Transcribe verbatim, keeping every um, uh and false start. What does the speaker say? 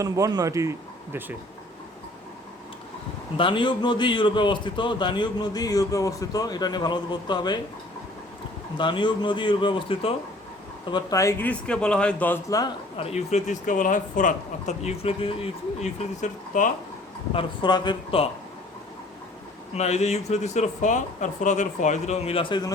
বন নয়টি দেশে। দানিউব নদী ইউরোপে অবস্থিত। দানিউব নদী ইউরোপে অবস্থিত, এটা নিয়ে ভালো মতো পড়তে হবে। দানিউব নদী ইউরোপে অবস্থিত। তারপর টাইগ্রিসকে বলা হয় দজলা আর ইউফ্রেটিসকে বলা হয় ফোরাত, অর্থাৎ ইউফ্রেটিস ইউফ্রেটিসের ত আর ফোরাতের ত, না, এই যে ইউফ্রেটিসের ফ আর ফোরাতের ফ, এই দুটো মিল আছে, এই জন্য।